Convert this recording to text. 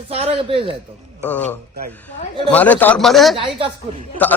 চার আগে পেয়ে যায় তো। মানে তার মানে যাই কাজ করি।